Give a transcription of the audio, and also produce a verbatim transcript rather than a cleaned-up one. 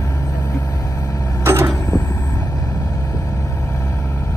(no speech)